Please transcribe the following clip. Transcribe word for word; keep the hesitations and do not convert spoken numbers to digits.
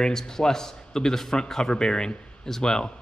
Plus there'll be the front cover bearing as well.